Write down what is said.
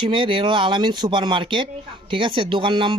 Rail আলামিন super market, ঠিক আছে, দোকান নাম্বার।